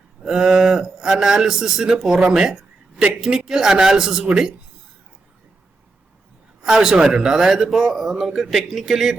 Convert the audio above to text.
അനാലിസിസിന് പുറമെ technical analysis കൂടി ആവശ്യമായിട്ടുണ്ട്. അതായത് ഇപ്പോൾ നമുക്ക് ടെക്നിക്കലി